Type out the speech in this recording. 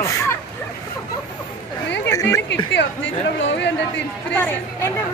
നിങ്ങൾക്ക് എന്തെങ്കിലും കിട്ടിയോ ചേച്ചിയുടെ വ്ലോഗ് കണ്ടിട്ട് ഇൻസ്പിറേഷൻ? എന്റെ.